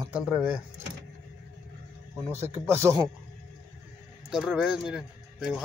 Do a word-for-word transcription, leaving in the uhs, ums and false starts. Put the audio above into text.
Está al revés. O no sé qué pasó. Está al revés, miren. Pero